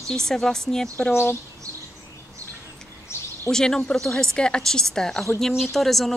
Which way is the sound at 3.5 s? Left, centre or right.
Centre.